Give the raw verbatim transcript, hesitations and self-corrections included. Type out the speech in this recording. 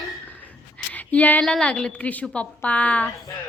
यायला लागलेत क्रिशू पप्पा.